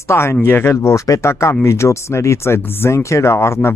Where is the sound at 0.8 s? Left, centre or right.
Left.